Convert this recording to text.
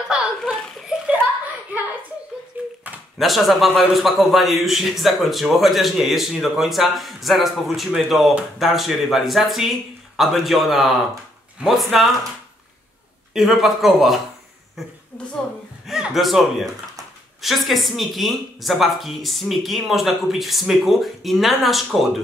Nasza zabawa i rozpakowanie już się zakończyło, chociaż nie, jeszcze nie do końca. Zaraz powrócimy do dalszej rywalizacji, a będzie ona mocna i wypadkowa. Dosłownie. Dosłownie. Wszystkie smiki, zabawki smiki można kupić w Smyku i na nasz kod.